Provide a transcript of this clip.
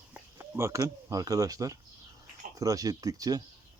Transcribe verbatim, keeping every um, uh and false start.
Bakın arkadaşlar, tıraş ettikçe.